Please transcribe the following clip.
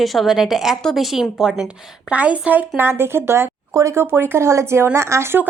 শেষ হবে না, এটা এত বেশি important. Price hike না দেখে দয়া করে কেউ পরীক্ষার হলে যেও না, আসুক।